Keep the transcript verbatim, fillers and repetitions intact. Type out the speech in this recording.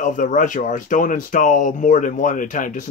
Of the RetroArch. Don't install more than one at a time. Just